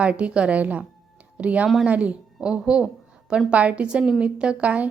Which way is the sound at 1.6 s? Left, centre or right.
Centre.